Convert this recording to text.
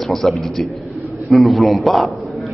Responsabilité. Nous ne voulons pas.